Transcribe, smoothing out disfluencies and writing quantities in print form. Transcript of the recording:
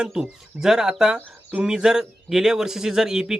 परंतु जर आता तुम्ही जर गेल्या वर्षीची जर EPIC.